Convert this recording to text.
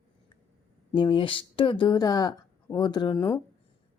ನೀವು ಎಷ್ಟು ದೂರ ಹೋದ್ರೂ.